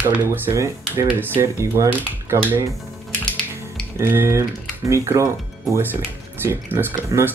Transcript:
Cable USB debe de ser igual cable micro USB. Sí, no es.